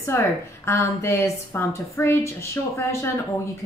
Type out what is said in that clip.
So there's Farm to Fridge, a short version, or you can